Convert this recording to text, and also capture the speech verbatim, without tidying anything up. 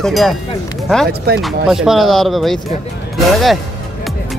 क्या है? पचपन पचपन हज़ार रुपये भाई इसके। लड़का है।